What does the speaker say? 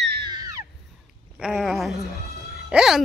Ah.